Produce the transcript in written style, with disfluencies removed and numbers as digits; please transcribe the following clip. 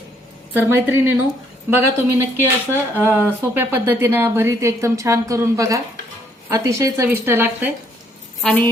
तर मैत्रिणीनो, बघा तुम्ही नक्की असं सोप्या पद्धतीनं भरीत एकदम छान करून बघा, अतिशय चविष्ट लागतंय. आणि